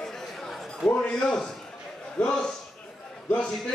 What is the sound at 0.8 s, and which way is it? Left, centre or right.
A man's voice, centre.